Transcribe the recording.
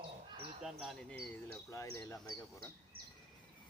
இதுதான் நான் இனி இதில் குழாயில் எல்லாம் வைக்க போகிறேன்.